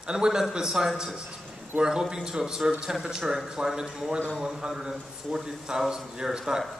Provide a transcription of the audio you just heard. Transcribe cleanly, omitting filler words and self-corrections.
And we met with scientists who are hoping to observe temperature and climate more than 140,000 years back.